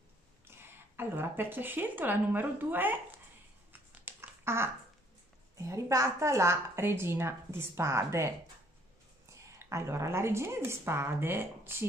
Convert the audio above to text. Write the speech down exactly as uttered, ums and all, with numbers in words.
Allora, per chi ha scelto la numero due, ah, è arrivata la regina di spade. Allora, la regina di spade ci